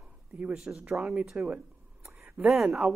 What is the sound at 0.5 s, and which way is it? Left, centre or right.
Speech, centre.